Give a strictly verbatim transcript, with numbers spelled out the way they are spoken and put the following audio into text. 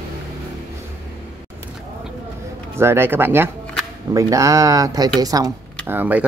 Rồi đây các bạn nhé, mình đã thay thế xong à, mấy con.